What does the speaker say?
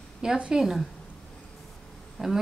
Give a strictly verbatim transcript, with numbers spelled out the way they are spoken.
E afina. É muito.